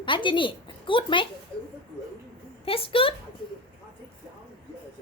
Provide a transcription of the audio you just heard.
ฮะเจนี่ Good ไหม Taste good.